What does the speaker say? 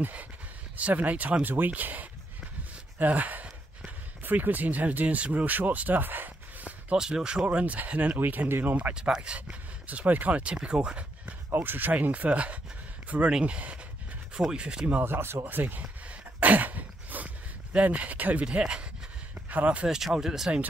7-8 times a week. Frequency in terms of doing some real short stuff, lots of little short runs, and then at the weekend doing long back-to-backs. So I suppose kind of typical ultra training for running 40-50 miles, that sort of thing. Then COVID hit, had our first child at the same